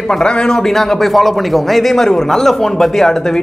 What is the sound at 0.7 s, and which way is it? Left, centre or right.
A man's voice, centre.